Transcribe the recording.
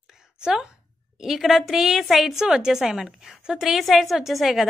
So ఇక్కడ 3 sides వచ్చేసాయి మనకి. సో 3 సైడ్స్ వచ్చేసాయి కదా.